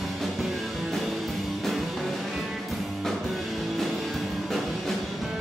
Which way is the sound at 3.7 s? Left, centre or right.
Centre.